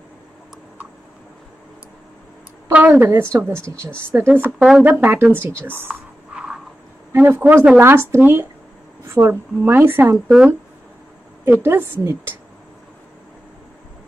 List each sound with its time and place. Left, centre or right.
2.7 s a woman's voice: right
4.3 s a woman's voice: right
4.6 s speech: centre
4.8 s a woman's voice: right
6.3 s a sound: centre
7.2 s a woman's voice: right
10.1 s speech: centre
11.4 s a woman's voice: right